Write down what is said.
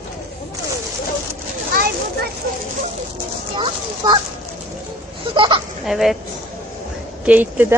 Ay bu da çok komikmiş ya. Bak. Evet. Geyikli de.